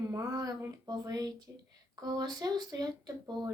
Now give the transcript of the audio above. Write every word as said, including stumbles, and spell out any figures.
Маревом повиті, коло сел стоять тополі.